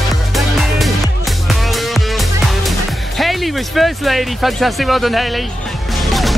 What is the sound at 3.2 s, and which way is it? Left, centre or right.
Speech, centre.